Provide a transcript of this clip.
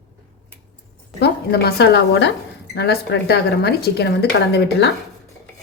இப்போ இந்த மசாலாவோட நல்லா ஸ்ப்ரெட் ஆகிற மாதிரி சிக்கனை வந்து கலந்து விட்டுடலாம்.